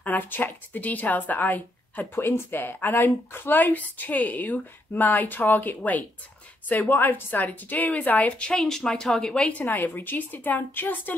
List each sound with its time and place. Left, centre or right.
0.0 s speech: left
2.1 s speech: left
8.5 s speech: centre
10.0 s speech: left